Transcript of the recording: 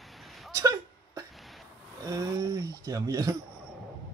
ជួយអើយចាំមាន។